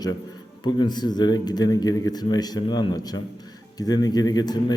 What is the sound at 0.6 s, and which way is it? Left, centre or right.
Speech, centre.